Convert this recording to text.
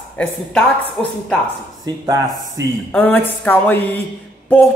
É sintaxe ou sintaxe? Sintaxe. Antes, calma aí.